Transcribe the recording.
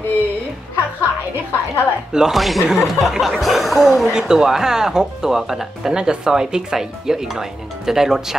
ดี ถ้าขายนี่ขายเท่าไหร่ 100 กุ้งกี่ตั๋ว ห้าหกตั๋วกั๋นอะ แต่น่าจะซอยพริกใส่เยอะอีกหน่อยนึง จะได้รสช